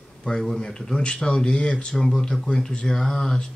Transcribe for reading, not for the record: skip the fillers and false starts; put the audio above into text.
по его методу. Он читал лекции, он был такой энтузиаст.